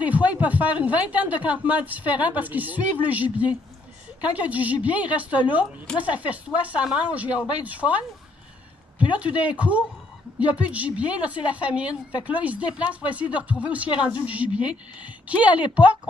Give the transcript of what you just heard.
Des fois, ils peuvent faire une vingtaine de campements différents parce qu'ils suivent le gibier. Quand il y a du gibier, ils restent là. Là, ça festoie, ça mange, ils ont bien du fun. Puis là, tout d'un coup, il n'y a plus de gibier, là, c'est la famine. Fait que là, ils se déplacent pour essayer de retrouver où est rendu le gibier, qui, à l'époque,